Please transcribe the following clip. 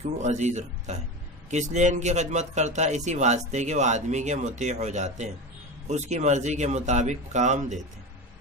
क्यों अजीज़ रखता है, किस लिए इनकी खिदमत करता है? इसी वास्ते कि वो आदमी के मुती हो जाते हैं, उसकी मर्ज़ी के मुताबिक काम देते हैं।